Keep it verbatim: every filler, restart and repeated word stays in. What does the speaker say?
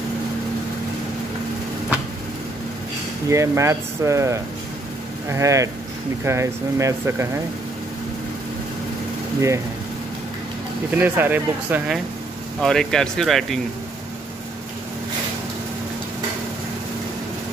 ये मैथ्स है लिखा है इसमें, मैथ्स का है। ये है, इतने सारे बुक्स हैं और एक कर्सिव राइटिंग।